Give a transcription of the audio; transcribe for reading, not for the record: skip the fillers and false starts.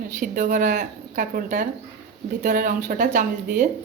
সিদ্ধ করা কাঁকরোলটার ভিতরের অংশটা চামচ দিয়ে।